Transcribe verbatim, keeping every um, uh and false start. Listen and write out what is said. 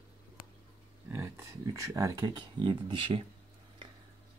Evet, üç erkek, yedi dişi.